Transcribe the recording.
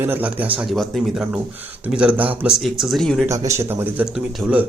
मेहनत लागते असं अजिबात नाही मित्रांनो. तुम्ही जर 10+1चं जरी युनिट आपल्या शेतामध्ये जर तुम्ही ठेवलं.